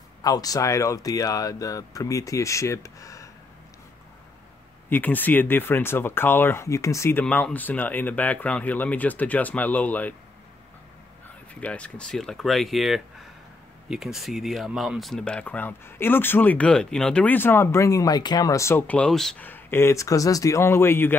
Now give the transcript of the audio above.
Outside of the Prometheus ship, you can see a difference of a color. You can see the mountains in the background here. Let me just adjust my low light. If you guys can see it, like right here, you can see the mountains in the background. It looks really good. You know, the reason I'm bringing my camera so close, it's because that's the only way you guys